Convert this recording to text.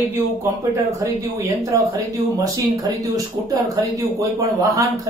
ખરીદ્યું, કોમ્પ્યુટર ખરીદ્યું, યંત્ર ખરીદ્યું, મશીન ખરીદ્યું, સ્કૂટર ખરીદ્યું, કોઈ પણ વાહન.